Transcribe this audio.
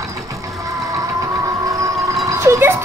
She just